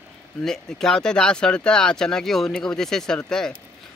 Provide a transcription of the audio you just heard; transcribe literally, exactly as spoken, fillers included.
ने- क्या होता है, दांत सड़ता है, अचानक ही होने की वजह से सड़ता है।